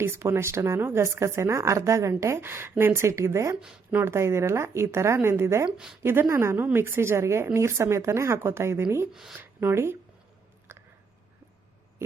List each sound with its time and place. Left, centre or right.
0.0 s speech: right
5.6 s a woman's voice: centre
6.0 s speech: right
9.1 s a woman's voice: centre
9.4 s speech: right
10.7 s a sound: right